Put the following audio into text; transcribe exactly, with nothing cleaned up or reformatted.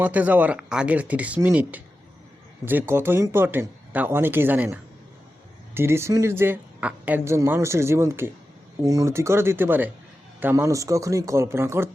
ঘুমাতে যাওয়ার আগের তিরিশ মিনিট যে কত ইম্পর্টেন্ট তা অনেকেই জানে না। তিরিশ মিনিট যে একজন মানুষের জীবনকে উন্নতি করে দিতে পারে তা মানুষ কখনোই কল্পনা করতে।